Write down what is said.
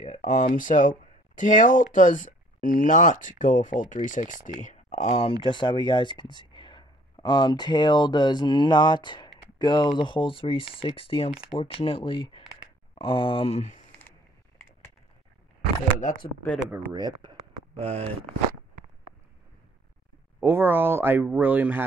So tail does not go a full 360. Just so you guys can see. Tail does not go the whole 360, unfortunately. So that's a bit of a rip, but overall, I really am happy.